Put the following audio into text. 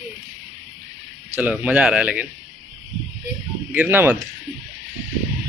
चलो मज़ा आ रहा है, लेकिन गिरना मत।